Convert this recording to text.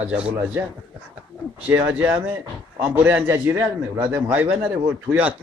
Bulacak. Şey hacı ami, "Lan buraya anca girer mi?" Ula dedim hayvan herif, o tüy.